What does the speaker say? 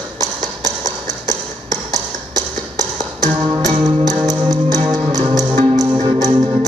(no speech)